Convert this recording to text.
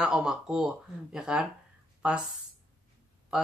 Om aku, ya kan? Pas.